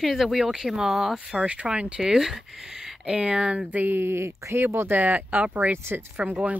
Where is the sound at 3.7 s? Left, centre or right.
Right.